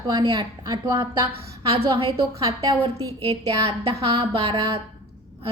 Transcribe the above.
आणि आठवा हप्ता हा जो आहे तो खात्यावरती येत्या 10, 12.